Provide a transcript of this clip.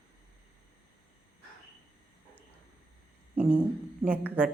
ഇനി neck cut.